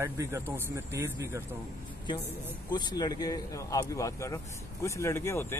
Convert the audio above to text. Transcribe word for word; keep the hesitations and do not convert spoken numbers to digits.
भी करता हूँ, उसमें तेज भी करता हूँ। क्यों कुछ लड़के, आपकी बात कर रहा हूँ, कुछ लड़के होते हैं।